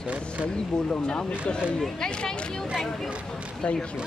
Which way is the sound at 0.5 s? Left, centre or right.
Centre.